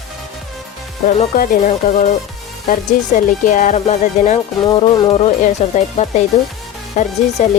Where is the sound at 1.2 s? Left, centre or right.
Centre.